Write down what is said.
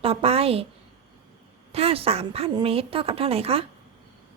ต่อไป ถ้า 3,000 เมตร เท่ากับเท่าไหร่คะ?